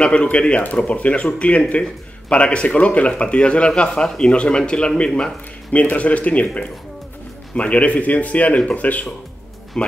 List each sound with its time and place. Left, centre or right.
0.0 s speech: left
9.8 s speech: centre